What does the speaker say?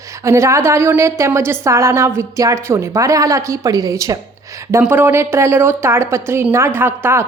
અને રાહદારીઓને તેમજ શાળાના વિદ્યાર્થીઓને ભારે હાલાકી પડી રહી છે. ડમ્પરો અને ટ્રેલરો તાડપત્રી ના ઢાંકતા.